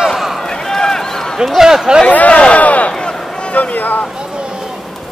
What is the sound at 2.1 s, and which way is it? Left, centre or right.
Speech, left.